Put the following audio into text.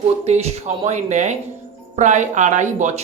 করতে সময় নেয় প্রায় 2.5 বছর।